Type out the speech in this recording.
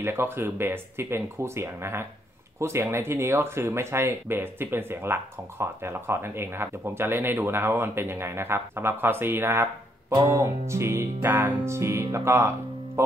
แล้วก็คือเบสที่เป็นคู่เสียงนะฮะคู่เสียงในที่นี้ก็คือไม่ใช่เบสที่เป็นเสียงหลักของคอร์ดแต่ละคอร์ดนั่นเองนะครับเดี๋ยวผมจะเล่นให้ดูนะครับว่ามันเป็นยังไงนะครับสำหรับคอร์ด C นะครับโป้งชี้กลางชี้แล้วก็โป